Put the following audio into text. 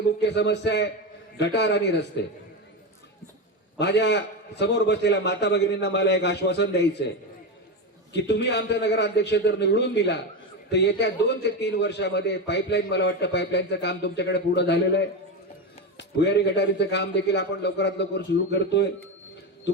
मुख्य समस्या आहे गटार आणि रस्ते. माझ्या समोर बसलेल्या माता भगिनींना मला एक आश्वासन द्यायचंय की तुम्ही आमचा नगराध्यक्ष जर निवडून दिला तर येत्या 2 ते 3 वर्षामध्ये पाईपलाईन, मला वाटतं पाईपलाईनचं काम तुमच्याकडे पूर्ण झालेलं आहे. भुयारी गटारीचं काम देखील आपण लवकरात लवकर सुरू करतोय.